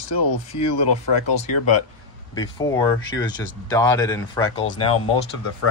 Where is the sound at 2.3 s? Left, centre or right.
Centre.